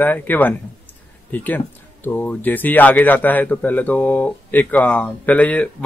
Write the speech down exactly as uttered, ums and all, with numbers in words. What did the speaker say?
है कि वन है, ठीक है। तो जैसे ही आगे जाता है तो पहले तो एक पहले ये।